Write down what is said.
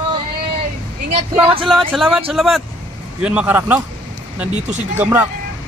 Ingat. Salamat, salamat, salamat, salamat. Yun mga karak, no? Nandito si Gagamrak.